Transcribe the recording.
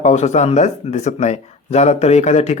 पावसाचा अंदाज दिसत नाही. झाला तर एखाद्या ठिकाणी.